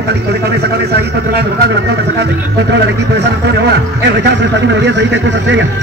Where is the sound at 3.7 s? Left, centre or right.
Right.